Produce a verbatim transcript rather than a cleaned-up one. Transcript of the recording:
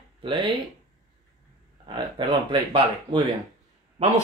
Play. A ver, perdón, play. Vale, muy bien. Vamos.